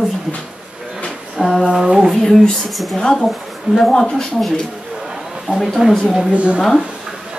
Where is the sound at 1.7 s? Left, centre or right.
Centre.